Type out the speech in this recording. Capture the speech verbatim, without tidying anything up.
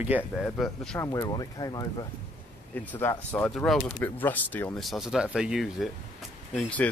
We get there, but the tram we're on, it came over into that side. The rails look a bit rusty on this side, so I don't know if they use it. And you can see